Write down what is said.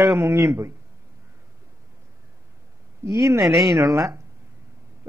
മുങ്ങിയും പോയി. ഈ നിലയിലുള്ള